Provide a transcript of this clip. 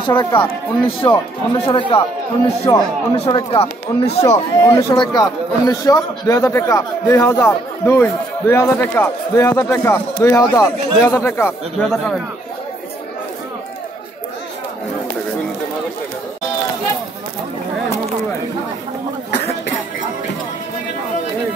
টাকা, 1900, 1900 টাকা, 1900, 1900 টাকা, 1900, 1900 টাকা, 1900, 2000 টাকা, 2000, 2, 2000 টাকা, 2000 টাকা, 2000, 2000 টাকা, 2000 টাকা।